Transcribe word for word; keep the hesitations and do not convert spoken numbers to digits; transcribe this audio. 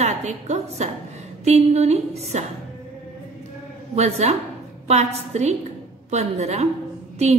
सात एक सात, तीन दोन्ही सहा, वजा पाच त्रिक पंधरा, तीन.